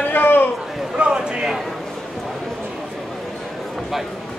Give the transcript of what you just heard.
Provaci! Vai.